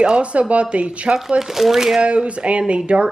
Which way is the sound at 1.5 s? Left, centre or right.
Centre.